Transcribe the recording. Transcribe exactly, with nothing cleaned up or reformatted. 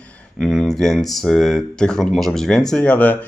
Mm, Więc y, tych rund może być więcej, ale.